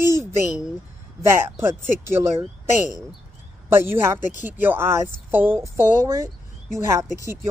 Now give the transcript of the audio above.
Achieving that particular thing. But you have to keep your eyes forward. You have to keep your